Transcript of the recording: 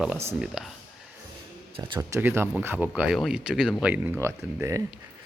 돌아봤습니다. 자, 저쪽에도 한번 가볼까요? 이쪽에도 뭐가 있는 것 같은데.